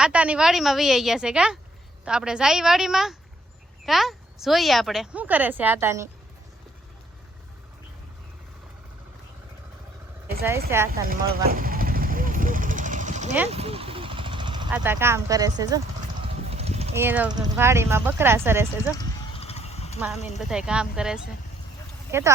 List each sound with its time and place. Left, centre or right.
0.0 s speech: centre
10.7 s speech: centre
11.5 s vehicle: right
14.7 s speech: centre
16.5 s clip-clop: centre
17.0 s speech: centre
18.9 s horse: centre
20.1 s speech: left
20.5 s speech: centre